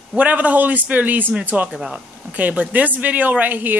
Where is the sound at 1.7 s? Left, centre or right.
Centre.